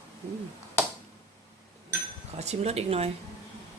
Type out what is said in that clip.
ขอชิมรสอีกหน่อย